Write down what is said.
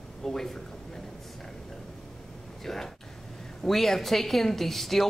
We'll wait for a couple minutes and see what happens. We have taken the steel